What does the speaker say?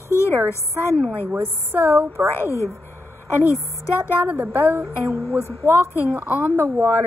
Peter suddenly was so brave, and he stepped out of the boat and was walking on the water.